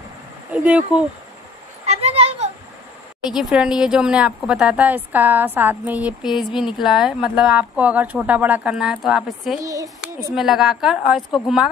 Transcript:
देखो। देखिए फ्रेंड, ये जो हमने आपको बताया था इसका साथ में ये पेज भी निकला है। मतलब आपको अगर छोटा बड़ा करना है तो आप इससे इसमें लगाकर और इसको घुमा।